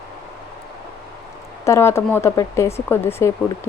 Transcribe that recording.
తర్వాత మూత పెట్టేసి కొద్దిసేపు.